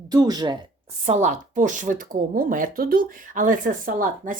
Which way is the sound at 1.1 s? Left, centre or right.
Right.